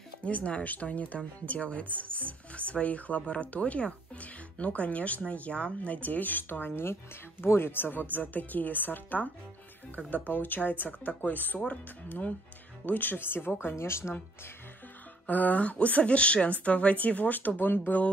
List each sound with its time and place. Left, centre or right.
0.2 s speech: left
15.2 s speech: left